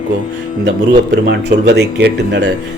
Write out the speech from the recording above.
இந்த முருகப்பெருமான் சொல்வதை கேட்டு நட.